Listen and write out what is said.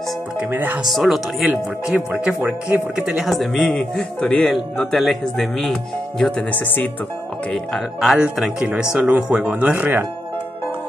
¿Por qué me dejas solo, Toriel? ¿Por qué? ¿Por qué? ¿Por qué? ¿Por qué te alejas de mí? Toriel, no te alejes de mí. Yo te necesito. Ok, al tranquilo, es solo un juego, no es real.